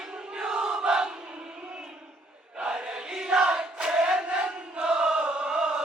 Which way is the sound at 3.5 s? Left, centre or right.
Right.